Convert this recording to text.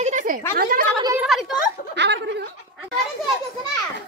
আবার।